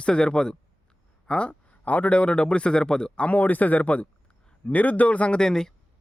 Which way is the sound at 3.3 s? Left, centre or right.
Left.